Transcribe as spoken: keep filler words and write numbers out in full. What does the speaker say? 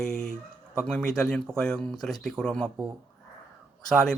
Pag may medallion po kayong Tres Pico Roma po, usalin.